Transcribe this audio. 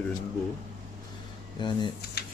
Ürün bu. Yani.